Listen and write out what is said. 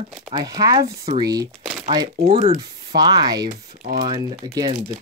I have 3. I ordered 5 on, again, the